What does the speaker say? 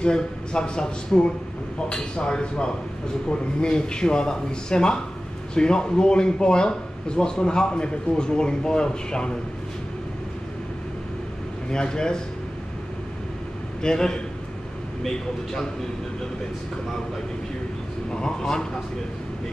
Do is have yourself a spoon and pop to the side as well, as we're going to make sure that we simmer. So you're not rolling boil, because what's going to happen if it goes rolling boil, Shannon? Any ideas? David? Make all the gelatin and the other bits come out like impurities and just nasty bits. Make